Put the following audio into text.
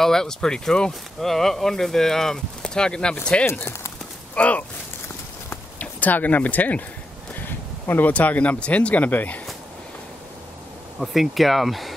Oh, that was pretty cool. Oh, on to the target number 10. Oh, target number 10. Wonder what target number 10 is going to be. I think